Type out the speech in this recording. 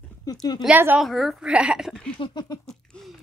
That's all her crap.